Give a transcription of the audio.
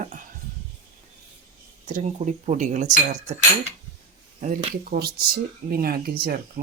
ഇത്രയും കൂടി പൊടികൾ ചേർത്തിട്ട് അതിലേക്ക് കുറച്ച് വിനാഗിരി ചേർക്കണം.